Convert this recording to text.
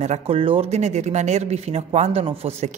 Con l'ordine di rimanervi fino a quando non fosse